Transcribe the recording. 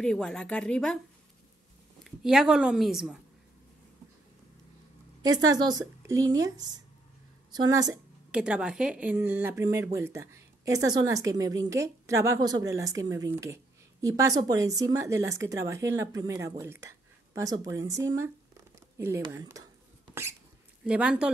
Igual acá arriba y hago lo mismo. Estas dos líneas son las que trabajé en la primera vuelta. Estas son las que me brinqué, trabajo sobre las que me brinqué y paso por encima de las que trabajé en la primera vuelta. Paso por encima y levanto. Levanto.